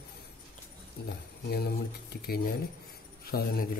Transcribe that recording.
ഇങ്ങനെ നമ്മൾ ചുറ്റിക്കഴിഞ്ഞാൽ സാധനം ഇതിൽ.